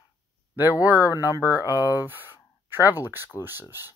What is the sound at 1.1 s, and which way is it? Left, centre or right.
Speech, left.